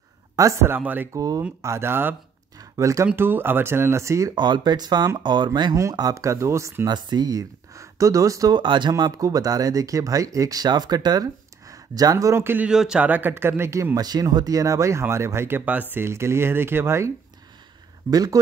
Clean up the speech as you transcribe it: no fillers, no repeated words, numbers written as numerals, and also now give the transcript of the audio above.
अस्सलाम वालेकुम, आदाब, welcome to our channel Naseer all pets farm और मैं हूं आपका दोस्त नसीर। तो दोस्तों आज हम आपको बता रहे हैं, देखिए भाई, एक शाफ कटर, जानवरों के लिए जो चारा कट करने की मशीन होती है ना भाई, हमारे भाई के पास सेल के लिए है। देखिए भाई, बिल्कुल।